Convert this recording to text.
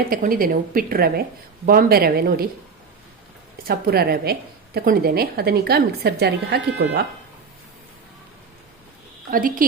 ತಗೊಂಡಿದ್ದೇನೆ ಉಪ್ಪಿಟ್ಟು ರವೆ, ಬಾಂಬೆ ರವೆ ನೋಡಿ, ಸಪುರ ರವೆ ತಗೊಂಡಿದ್ದೇನೆ. ಅದನ್ನೀಗ ಮಿಕ್ಸರ್ ಜಾರಿಗೆ ಹಾಕಿಕೊಳ್ಳುವ. ಅದಕ್ಕೆ.